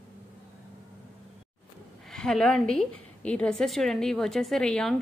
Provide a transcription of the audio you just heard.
Hello అండి, ఈ dresses చూడండి. ఇవి వచ్చేసి రేయాన్.